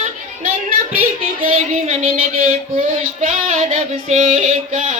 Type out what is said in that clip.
ನನ್ನ ಪ್ರೀತಿ ಜೈ ಭೀಮ ನಿನಗೆ ಪುಷ್ಪದಭಿಷೇಕ.